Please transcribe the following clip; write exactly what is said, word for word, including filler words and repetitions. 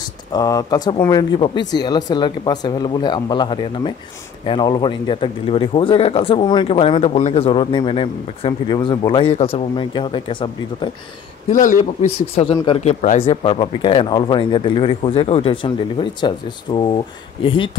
Culture Pomeranian की puppies ये अलग सेलर के पास अवेलेबल है अम्बाला हरियाणा में and all over India तक डिलीवरी हो जाएगा। कल्चर पोमेरेनियन के बारे में तो बोलने की ज़रूरत नहीं, मैंने मैक्सिमम वीडियो में बोला ही है कल्चर पोमेरेनियन क्या होता है, कैसा ब्रीड होता है। फिलहाल ये puppy six thousand करके प्राइस है पर पपी का and all over India delivery हो जाएगा with additional delivery charges. तो यही।